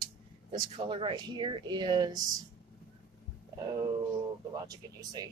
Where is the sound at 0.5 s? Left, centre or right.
Centre.